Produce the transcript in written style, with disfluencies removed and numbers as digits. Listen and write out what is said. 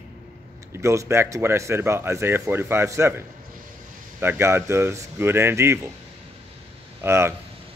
It goes back to what I said about Isaiah 45:7, that God does good and evil.